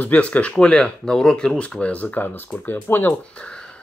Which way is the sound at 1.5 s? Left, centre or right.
Left.